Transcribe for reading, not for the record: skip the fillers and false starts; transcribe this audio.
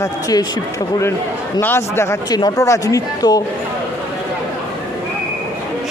দেখাচ্ছে, শিব ঠাকুরের নাচ দেখাচ্ছে, নটরাজ নৃত্য।